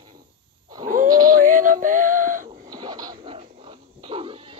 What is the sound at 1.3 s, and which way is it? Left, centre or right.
Synthetic singing, right.